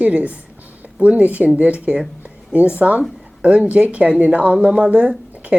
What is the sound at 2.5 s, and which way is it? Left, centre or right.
A woman's voice, right.